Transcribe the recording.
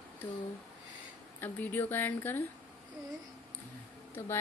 तो अब वीडियो का एंड करें, तो बाय।